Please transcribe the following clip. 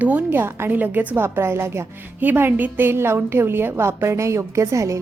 धुवून घ्या आणि लगेच वापरायला घ्या. ही भांडी तेल लावून ठेवली आहे, वापरण्यायोग्य झालेली.